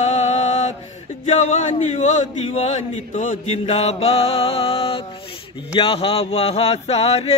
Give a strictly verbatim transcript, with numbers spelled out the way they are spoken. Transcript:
जवानी वो दीवानी तो जिंदाबाद, यहाँ वहाँ सारे।